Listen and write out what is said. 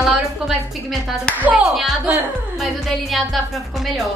A Laura ficou mais pigmentada no delineado, mas o delineado da Fran ficou melhor.